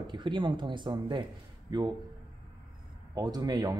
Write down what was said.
이렇게 흐리멍텅했었는데 요 어둠의